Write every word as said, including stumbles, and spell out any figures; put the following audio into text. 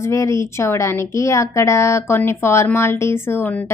వే reach అవ్వడానికి అక్కడ కొన్ని ఫార్మాలిటీస్ ఉంటాయి.